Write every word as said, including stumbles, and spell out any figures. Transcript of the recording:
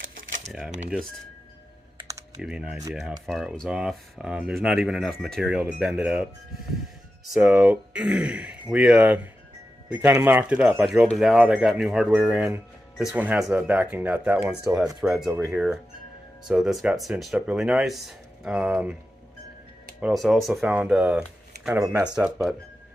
Yeah, I mean, just give you an idea how far it was off. Um, there's not even enough material to bend it up. So we, uh, we kind of mocked it up. I drilled it out. I got new hardware in. This one has a backing nut. That one still had threads over here. So this got cinched up really nice. Um, what else? I also found uh, kind of a messed up, but